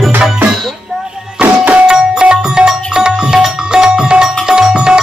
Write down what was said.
(no speech)